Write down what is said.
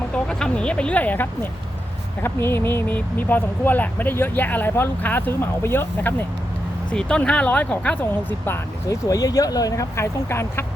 บางตัวก็ทำอย่างเงี้ยไปเรื่อยอะครับเนี่ย นะครับมีพอสมควรแหละไม่ได้เยอะแยะอะไรเพราะลูกค้าซื้อเหมาไปเยอะนะครับเนี่ย4ต้น500ขอค่าส่ง60 บาทเนี่ยสวยๆเยอะๆเลยนะครับใครต้องการทัก